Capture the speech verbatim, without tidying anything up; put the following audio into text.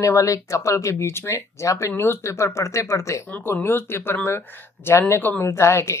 वाले कपल के बीच में, जहाँ पे न्यूज़पेपर पढ़ते पढ़ते उनको न्यूज़पेपर में जानने को मिलता है कि।